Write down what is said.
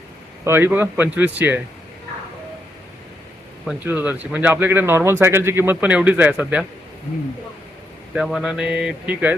ही बघा, 25ची आहे, 25,000ची. म्हणजे आपल्याकडे नॉर्मल सायकलची किंमत पण एवढीच आहे सध्या, त्या मानाने ठीक आहे.